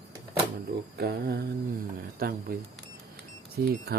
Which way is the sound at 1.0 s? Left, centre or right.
Right.